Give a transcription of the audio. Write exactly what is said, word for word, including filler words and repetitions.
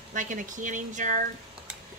like in a canning jar.